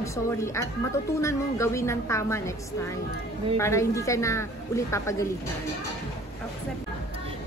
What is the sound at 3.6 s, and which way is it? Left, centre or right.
Speech, centre.